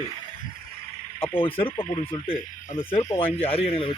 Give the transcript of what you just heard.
அப்போ ஒரு செருப்பை கொடுன்னு சொல்லிட்டு அந்த செருப்பை வாங்கி அரியணையில்.